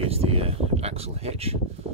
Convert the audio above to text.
Use the axle hitch.